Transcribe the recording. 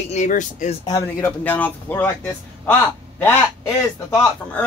Neighbors, is having to get up and down off the floor like this. Ah, that is the thought from earlier.